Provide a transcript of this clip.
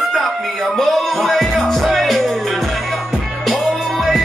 Stop me, I'm all the way up. All the way.